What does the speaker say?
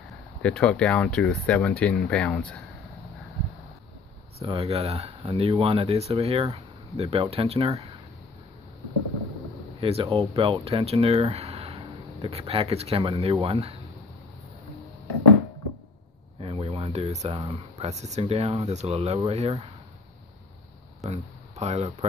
They torque down to 17 pounds. So I got a new one of this over here, the belt tensioner. Here's the old belt tensioner. The package came with a new one. And we want to do is press this thing down. There's a little lever right here. And pile of